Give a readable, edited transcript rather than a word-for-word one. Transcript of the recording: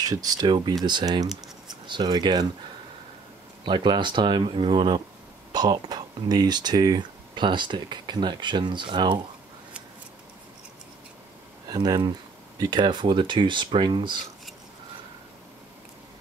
Should still be the same. So again, like last time, we want to pop these two plastic connections out, and then be careful of the two springs.